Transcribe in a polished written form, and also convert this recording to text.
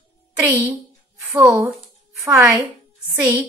3, 4, 5, 6.